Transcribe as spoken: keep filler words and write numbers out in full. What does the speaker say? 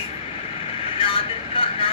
Nadirkha.